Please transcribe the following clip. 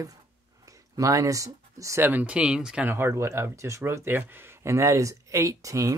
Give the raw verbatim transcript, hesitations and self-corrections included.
Minus seventeen. It's kind of hard what I just wrote there. And that is eighteen.